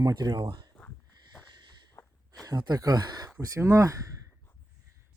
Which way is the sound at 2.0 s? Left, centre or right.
Left.